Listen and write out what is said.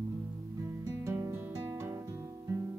(no speech)